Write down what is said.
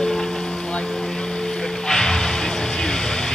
This is you.